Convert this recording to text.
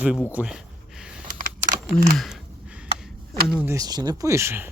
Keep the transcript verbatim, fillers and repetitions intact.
Дві букви. А ну, десь чи не пише.